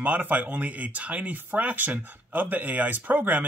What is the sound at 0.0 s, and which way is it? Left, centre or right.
Speech, right.